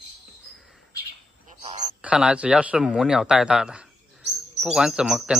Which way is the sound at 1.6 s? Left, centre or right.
Right.